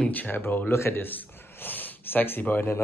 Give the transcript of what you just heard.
Chair, bro. Look at this. Sexy, bro. And then